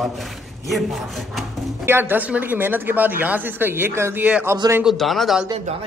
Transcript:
ये बात है यार, 10 मिनट की मेहनत के बाद यहाँ से इसका ये कर दिया है। अब जरा इनको दाना डालते हैं, दाना।